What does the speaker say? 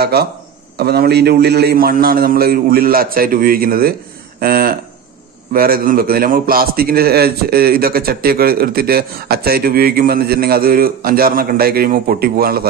അപ്പോൾ നമ്മൾ ഇതിന്റെ ഉള്ളിലുള്ള ഈ മണ്ണാണ് നമ്മൾ ഉള്ളിലുള്ള അച്ചായിട്ട് ഉപയോഗിക്കുന്നത്. വേറെ ഇതൊന്നും വെക്കുന്നില്ല. നമ്മൾ പ്ലാസ്റ്റിക്കിന്റെ ഇതൊക്കെ ചട്ടിയൊക്കെ എടുത്തിട്ട് അച്ചായിട്ട് ഉപയോഗിക്കുമ്പോൾ എന്ന് വെച്ചിട്ടുണ്ടെങ്കിൽ അതൊരു അഞ്ചാറെണ്ണൊക്കെ ഉണ്ടായി കഴിയുമ്പോൾ പൊട്ടി പോകാനുള്ള.